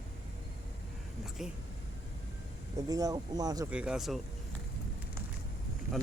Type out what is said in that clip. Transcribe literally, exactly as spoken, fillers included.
Laki. Pwede nga ako pumasok eh, kaso.